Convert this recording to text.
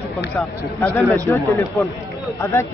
Comme ça, avec mes deux téléphones, avec.